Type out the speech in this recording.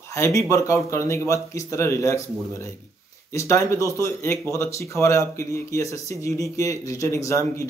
Heavy workout करने के बाद किस तरह रिलैक्स मूड में रहेगी। इस टाइम पे दोस्तों एक बहुत अच्छी खबर है आपके लिए कि एसएससी जीडी के रिटन एग्जाम की।